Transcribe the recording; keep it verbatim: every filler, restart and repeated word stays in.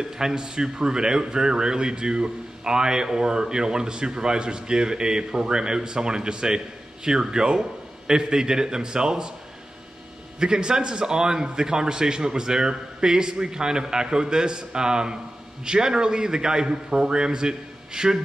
Tends to prove it out. Very rarely do I or you know one of the supervisors give a program out to someone and just say, here, go, if they did it themselves. The consensus on the conversation that was there basically kind of echoed this. Um, generally, the guy who programs it should